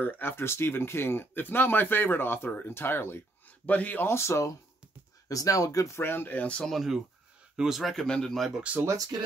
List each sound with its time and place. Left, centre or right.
0.0 s speech: left
4.1 s speech: left
5.3 s speech: left
5.9 s speech: left
6.7 s a man's voice: centre
7.9 s a man's voice: centre
8.5 s speech: centre